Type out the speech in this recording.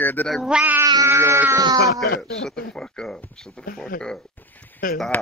And then I realized I was a cat. Shut the fuck up. Shut the fuck up. Stop.